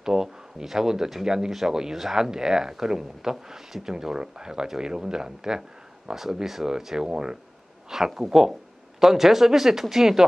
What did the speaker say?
또 2차분도 전기안전기술하고 유사한데 그런 부분도 집중적으로 해가지고 여러분들한테 서비스 제공을 할 거고, 또 제 서비스의 특징이 또